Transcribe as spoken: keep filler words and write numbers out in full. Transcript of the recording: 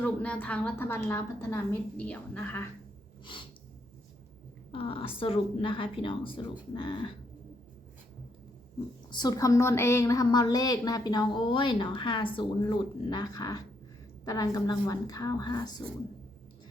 รุปแนวทางรัฐบาลลาวพัฒนาเม็ดเดียวนะคะ เอ่อสรุปนะคะพี่น้องสรุปนะ สูตรคำนวณเองนะคะมาเลขนะคะพี่น้องโอ้ยเนาะห้าศูนย์หลุดนะคะ ตารางกำลังวันเข้าห้าศูนย์